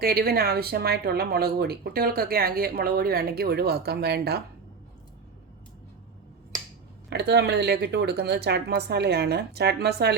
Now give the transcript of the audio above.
എരിവിനാവശ്യമായിട്ടുള്ള മുളക് പൊടി. കുട്ടികൾക്കൊക്കെ ആണെങ്കിൽ മുളക് പൊടി വേണമെങ്കിൽ ഒഴിവാക്കാം, വേണ്ട. അടുത്തത് നമ്മളിതിലേക്ക് ഇട്ട് കൊടുക്കുന്നത് ചാട്ട് മസാലയാണ്. ചാട്ട് മസാല.